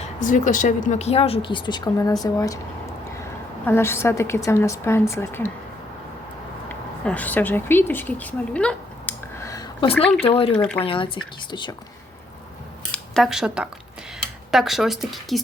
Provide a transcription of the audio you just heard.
Звикла ще від макіяжу кісточками називати. Але ж все-таки це в нас пензлики. О, щось я вже квіточки якісь малюю. Ну, в основному теорію ви поняли цих кісточок. Так що так. Так що ось такі.